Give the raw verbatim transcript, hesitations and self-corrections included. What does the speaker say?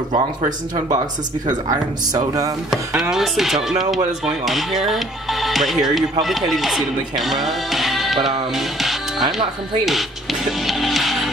Wrong person to unbox this because I am so dumb. I honestly don't know what is going on here. Right here, you probably can't even see it in the camera, but um, I'm not complaining.